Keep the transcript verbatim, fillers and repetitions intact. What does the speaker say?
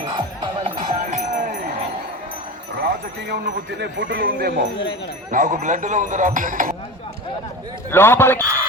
రాజకీయం నువ్వు తినే ఫుడ్లో ఉందేమో, నాకు బ్లడ్ లో ఉందిరా బ్లడ్. లోపలికి.